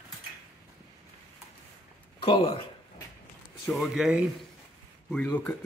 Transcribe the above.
Colour. So again, we look at